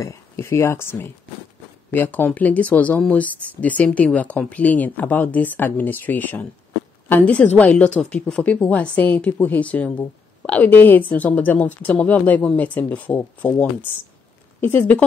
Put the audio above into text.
If you ask me. We are complaining. This was almost the same thing we are complaining about this administration. And this is why a lot of people, for people who are saying people hate Tinubu, why would they hate him? Some of them have not even met him before, for once. It is because